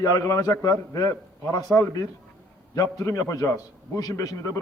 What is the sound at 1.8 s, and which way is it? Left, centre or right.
A man's voice, left.